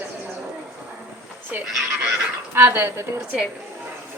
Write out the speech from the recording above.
ശരി, അതെ അതെ, തീർച്ചയായിട്ടും.